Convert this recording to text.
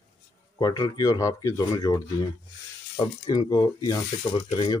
Quarter की और half की दोनों जोड़ दिए हैं। अब इनको यहाँ से कवर करेंगे।